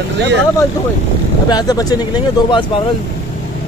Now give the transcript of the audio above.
अब ऐसे बच्चे निकलेंगे दो बार पागल।